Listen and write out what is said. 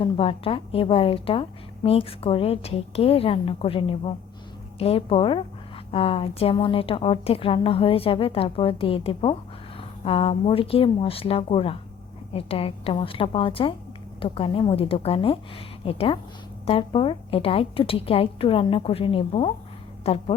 বাটা। এবার এটা মিক্স করে ঢেকে রান্না করে নেব। এরপর যেমন এটা অর্ধেক রান্না হয়ে যাবে, তারপর দিয়ে দেব মুরগির মশলা গুঁড়া। এটা একটা মশলা পাওয়া যায় দোকানে, মুদি দোকানে এটা। তারপর এটা আরেকটু ঢেকে আরেকটু রান্না করে নেব। তারপর।